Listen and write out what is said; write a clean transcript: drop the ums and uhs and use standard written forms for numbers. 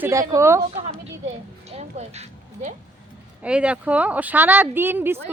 দেখো, এই দেখো, ও সারা দিন বিস্কুট।